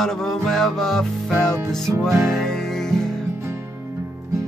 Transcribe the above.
None of them ever felt this way.